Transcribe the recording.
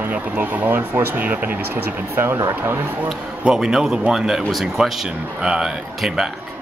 Up with local law enforcement? You know if any of these kids have been found or accounted for? Well, we know the one that was in question came back.